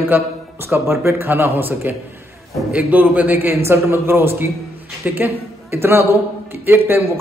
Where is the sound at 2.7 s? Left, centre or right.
Right.